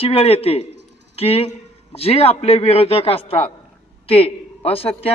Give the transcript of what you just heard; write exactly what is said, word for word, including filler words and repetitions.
वेळ येते की जे आपले विरोधक असतात ते असत्य.